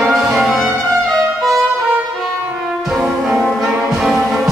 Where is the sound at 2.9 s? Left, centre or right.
Centre.